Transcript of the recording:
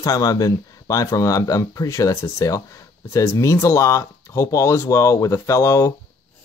Time I've been buying from him. I'm pretty sure that's his sale. It says, means a lot. Hope all is well with a fellow.